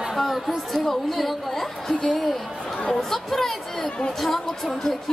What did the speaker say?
그래서 제가 오늘 그런 거야? 되게 surprise 뭐 당한 것처럼 되게.